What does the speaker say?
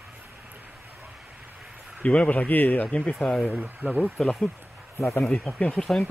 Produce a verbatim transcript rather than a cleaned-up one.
Y bueno, pues aquí, aquí empieza el, el acueducto, el azud, la canalización, justamente.